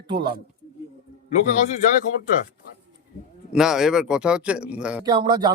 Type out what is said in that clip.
হলাম। Local council জানে খবরটা? না, এবার কথা হচ্ছে আমরা।